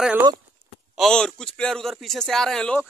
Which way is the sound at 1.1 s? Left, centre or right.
Centre.